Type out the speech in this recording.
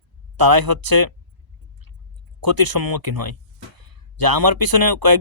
তারাই হচ্ছে ক্ষতির সম্মুখীন হয়। যে আমার পিছনে কয়েক।